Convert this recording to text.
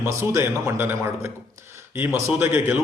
ಮಸೂದೆಯನ್ನು ಮಂಡನೆ ಮಾಡಬೇಕು. ಈ ಮಸೂದೆಗೆ ಗೆಲುವು.